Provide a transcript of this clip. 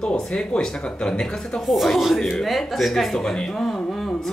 と性行為したかったら寝かせた方がいいっていう、前日とかに。